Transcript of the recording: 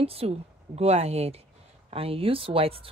To go ahead and use white.